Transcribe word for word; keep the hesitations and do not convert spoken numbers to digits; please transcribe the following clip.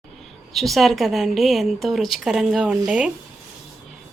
చూసారు కదండి, ఎంతో రుచికరంగా ఉండే.